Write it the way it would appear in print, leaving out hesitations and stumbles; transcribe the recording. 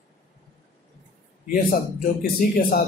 ये सब जो किसी के साथ।